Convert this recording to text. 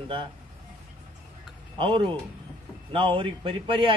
ಅವರು ನಾವು ಅವ್ರಿಗೆ ಪರಿಪರಿಯಾಗಿ.